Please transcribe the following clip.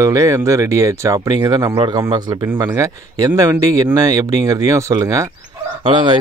வந்து ரெடி ஆயிடுச்சு அப்படிங்கிறத நம்மளோட கமெண்ட் பாக்ஸில் பின் பண்ணுங்கள். எந்த வண்டி என்ன எப்படிங்கிறதையும் சொல்லுங்கள். அவ்வளோ.